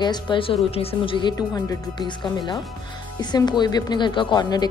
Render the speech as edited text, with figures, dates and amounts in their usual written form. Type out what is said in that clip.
इस पर सरोजनी से मुझे ये 200 रुपीज़ का मिला। इससे हम कोई भी अपने घर का कॉर्नर।